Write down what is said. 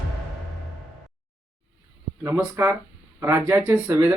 नमस्कार. राज्याचे संवेदन.